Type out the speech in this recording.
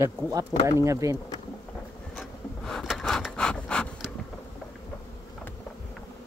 Dagkuha pud ani nga vent.